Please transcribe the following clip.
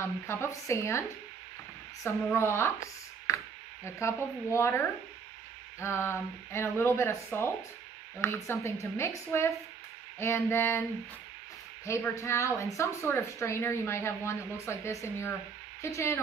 Cup of sand, some rocks, a cup of water, and a little bit of salt. You'll need something to mix with, and then paper towel and some sort of strainer. You might have one that looks like this in your kitchen.